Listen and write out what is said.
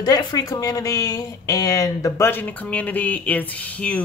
The debt-free community and the budgeting community is huge.